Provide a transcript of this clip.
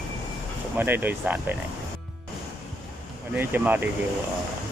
ผมไม่ได้โดยสารไปไหน วันนี้จะมารีวิว